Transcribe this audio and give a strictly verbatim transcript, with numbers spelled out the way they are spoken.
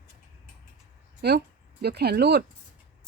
เร็ว เดี๋ยวแขนรูด